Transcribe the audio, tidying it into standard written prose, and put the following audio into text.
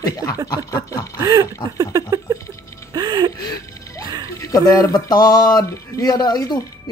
Katanya ada beton. Iya ada itu.